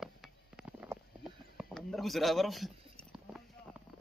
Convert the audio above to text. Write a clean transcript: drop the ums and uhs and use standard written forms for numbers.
अंदर घुस रहा है बर्फ।